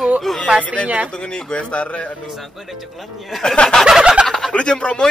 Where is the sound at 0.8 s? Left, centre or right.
Right.